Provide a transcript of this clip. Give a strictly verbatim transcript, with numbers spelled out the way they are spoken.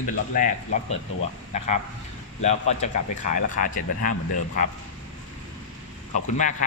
เป็นล็อตแรกล็อตเปิดตัวนะครับ แล้วก็จะกลับไปขายราคา เจ็ดพันห้าร้อย เหมือนเดิมครับ ขอบคุณมากครับ